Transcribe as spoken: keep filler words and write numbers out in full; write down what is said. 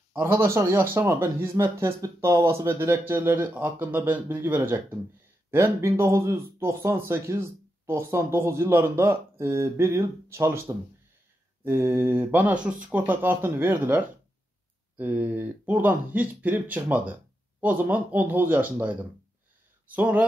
Arkadaşlar iyi akşamlar. Ben hizmet tespit davası ve dilekçeleri hakkında ben bilgi verecektim. Ben bin dokuz yüz doksan sekiz doksan dokuz yıllarında e, bir yıl çalıştım. E, bana şu sigorta kartını verdiler. E, buradan hiç prim çıkmadı. O zaman on dokuz yaşındaydım. Sonra